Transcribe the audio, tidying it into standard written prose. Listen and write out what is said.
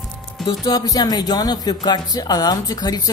दोस्तों आप इसे अमेजॉन और फ्लिपकार्ट से आराम से खरीद सकते।